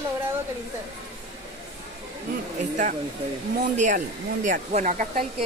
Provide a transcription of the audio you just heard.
Logrado que el Está mundial, mundial. Bueno, acá está el que